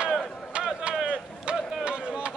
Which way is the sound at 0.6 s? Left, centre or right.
Right.